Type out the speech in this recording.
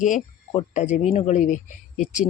ಕೊಟ್ಟ ಜಮೀನುಗಳಿವೆ. ಹೆಚ್ಚಿನ.